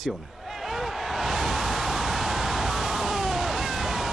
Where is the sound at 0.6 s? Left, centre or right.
Centre.